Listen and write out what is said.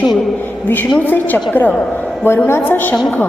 विष्णूचे चक्र, वरुणाचा शंख.